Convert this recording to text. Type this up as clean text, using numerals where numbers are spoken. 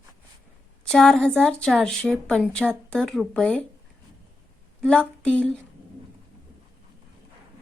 4475 रुपये लागतील.